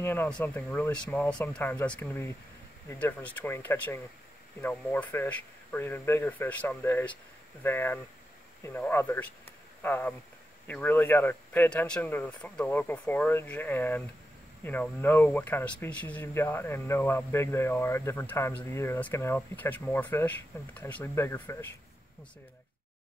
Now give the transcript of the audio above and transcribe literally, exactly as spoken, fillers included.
In on something really small, sometimes that's gonna be the difference between catching, you know, more fish or even bigger fish some days than, you know, others. Um, you really gotta pay attention to the, the local forage and, you know, know what kind of species you've got and know how big they are at different times of the year. That's gonna help you catch more fish and potentially bigger fish. We'll see you next time.